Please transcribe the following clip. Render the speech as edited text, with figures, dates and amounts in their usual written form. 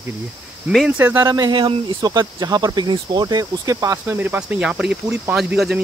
के लिए। मेन सहस्त्रधारा में है हम इस वक्त, जहाँ पर पिकनिक स्पॉट है उसके पास में मेरे पास में यहाँ पर ये पूरी 5 बीघा ज़मीन।